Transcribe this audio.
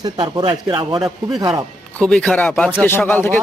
তারপরে আজকের আবহাওয়াটা খুবই খারাপ। খুবই খারাপ আজকে সকাল থেকে।